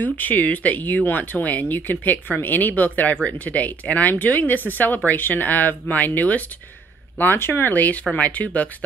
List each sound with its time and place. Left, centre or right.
0.0 s speech: left
7.7 s speech: left